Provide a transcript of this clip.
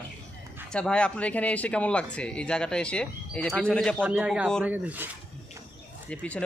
আচ্ছা ভাই, আপনার এখানে এসে কেমন লাগছে এই জায়গাটা এসে? এই যে পিছনে যে পদ্মপুকুর, যে পিছনে।